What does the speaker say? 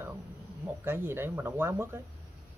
Một cái gì đấy mà nó quá mức ấy.